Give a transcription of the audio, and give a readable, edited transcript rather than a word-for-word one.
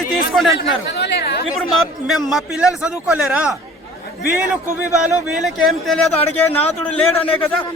తీసుకోండి అంటున్నారు. ఇప్పుడు మా పిల్లలు చదువుకోలేరా? వీళ్ళు కువివాళ్ళు, వీళ్ళకి ఏం తెలియదు, అడిగే నాథుడు లేడనే కదా.